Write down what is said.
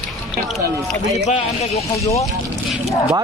દિલીપભાઈ, આમ તો જોખમ જોવો.